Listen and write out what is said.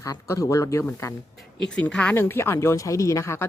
คะ ก็ถือว่าลดเยอะเหมือนกัน อีกสินค้าหนึ่งที่อ่อนโยนใช้ดีนะคะ ก็